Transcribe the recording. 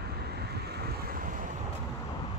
(no speech)